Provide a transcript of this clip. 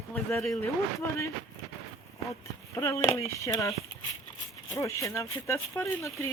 Ми зарили отвори, от, пролили ще раз розчином фітоспорину.